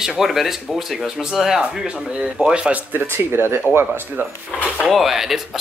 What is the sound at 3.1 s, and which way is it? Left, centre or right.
Speech, right.